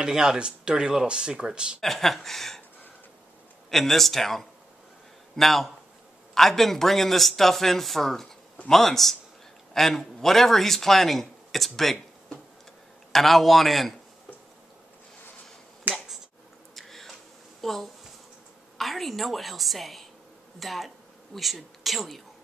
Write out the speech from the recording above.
Finding out his dirty little secrets. In this town. Now, I've been bringing this stuff in for months, and whatever he's planning, it's big. And I want in. Next. Well, I already know what he'll say. That we should kill you.